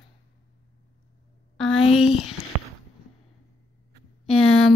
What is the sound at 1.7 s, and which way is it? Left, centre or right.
Speech, left.